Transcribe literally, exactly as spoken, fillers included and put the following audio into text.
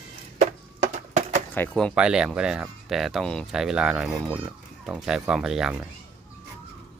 ไขควงปลายแหลมก็ได้นะครับ แต่ต้องใช้เวลาหน่อยหมุนๆต้องใช้ความพยายามหน่อย